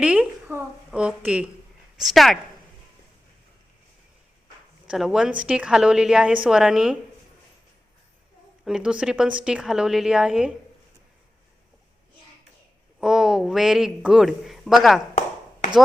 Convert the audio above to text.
हो. Okay, start. चला, one stick हलवलेली आहे स्वरानी आणि दुसरी पण स्टिक हलवलेली आहे. ओ, व्हेरी गुड. बघा.